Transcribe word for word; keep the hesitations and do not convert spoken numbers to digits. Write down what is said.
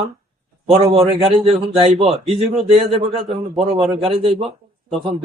বড় বড় গাড়ি যখন যাইব, বিজি রোড দিয়ে যাইব, যখন বড় বড় গাড়ি যাইব তখন।